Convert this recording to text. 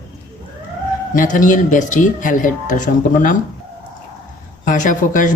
Nathaniel বেস্টি Halhed তার সম্পূর্ণ নাম। ভাষা ফোকাস।